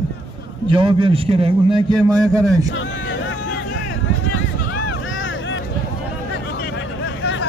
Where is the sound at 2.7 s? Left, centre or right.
Left.